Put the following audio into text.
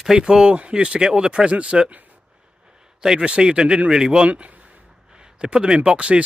People used to get all the presents that they'd received and didn't really want. They put them in boxes.